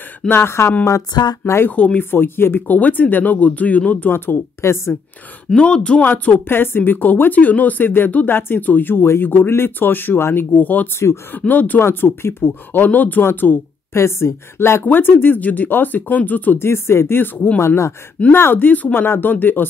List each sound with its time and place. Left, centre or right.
0.3 s speech: left
5.5 s speech: centre
11.8 s speech: left
13.9 s speech: left